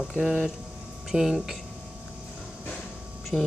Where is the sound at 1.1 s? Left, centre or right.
Centre.